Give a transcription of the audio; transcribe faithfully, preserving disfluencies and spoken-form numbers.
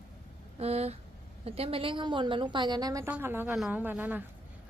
เออเดี๋ยวเต้นไปเล่นข้างบนมาลูกไปจะได้ไม่ต้องทะเลาะกับน้องไปแล้วนะ